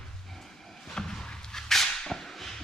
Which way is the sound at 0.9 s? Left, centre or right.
Left.